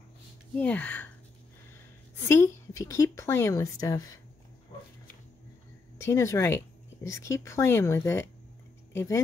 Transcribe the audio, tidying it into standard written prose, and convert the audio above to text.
Yeah. See, if you keep playing with stuff, Tina's right. Just keep playing with it.